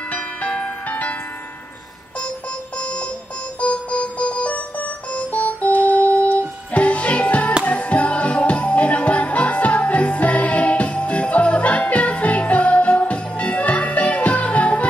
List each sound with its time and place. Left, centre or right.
0.1 s music: left
2.8 s music: left